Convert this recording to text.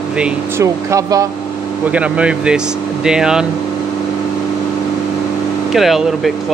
The tool cover, we're going to move this down, get it a little bit